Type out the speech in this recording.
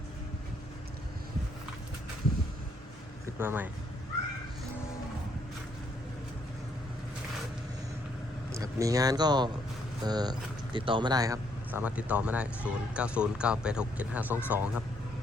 ปิดมาใหม่ ครับมีงานก็ ติดต่อมาได้ครับ สามารถติดต่อมาได้ 0909867522 ครับ